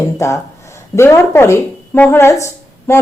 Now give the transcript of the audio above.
তা দেওয়ার পরে মহারাজ।